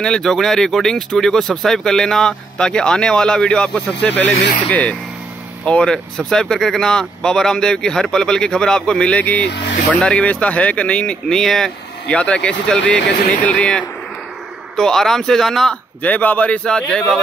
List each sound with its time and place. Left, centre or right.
0.0 s speech: centre
4.2 s speech: left
5.7 s speech: left
6.1 s speech: centre
9.1 s speech: left
11.2 s speech: centre
12.1 s speech: left
14.8 s speech: centre
16.0 s speech: left
16.6 s speech: left